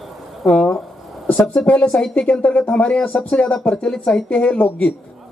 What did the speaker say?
सबसे पहले साहित्य के अंतर्गत हमारे यहाँ सबसे ज़्यादा प्रचलित साहित्य है लोकगीत।